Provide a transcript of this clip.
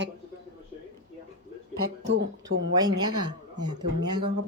แพ็คถุงไว้อย่างเงี้ยค่ะ เนี่ยถุงเนี้ยก็